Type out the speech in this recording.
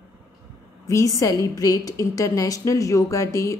We celebrate International Yoga Day.